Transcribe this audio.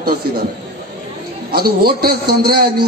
Voters ಇದ್ದಾರೆ. ಅದು voters ಅಂದ್ರೆ ನೀವು.